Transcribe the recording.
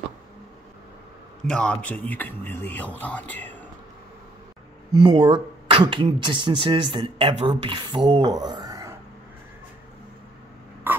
Knobs that you can really hold on to. More cooking distances than ever before.